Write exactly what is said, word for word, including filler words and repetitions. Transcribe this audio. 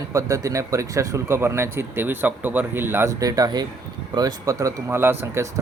पद्धतीने परीक्षा शुल्क भरण्याची तेवीस ऑक्टोबर ही लास्ट डेट आहे. प्रवेशपत्र तुम्हाला संकेतस्थळ.